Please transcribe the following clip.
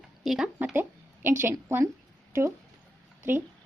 ಈಗ ಮತ್ತೆ 8 ಚೈನ್, 1 2 3.